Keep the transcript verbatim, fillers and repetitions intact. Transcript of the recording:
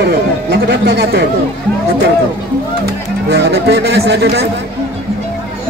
Lakukan atur, atur. Ya, ada P N S selanjutnya.